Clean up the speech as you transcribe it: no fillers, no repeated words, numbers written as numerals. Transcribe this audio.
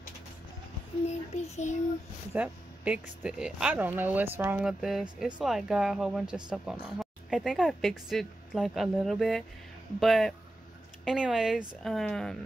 Is that fixed it? I don't know what's wrong with this. It's like got a whole bunch of stuff going on. I think I fixed it like a little bit, but anyways,